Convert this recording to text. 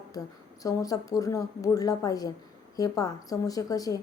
समोसा पूर्ण बुडला पाहिजे. हे पहा, समोसे कसे.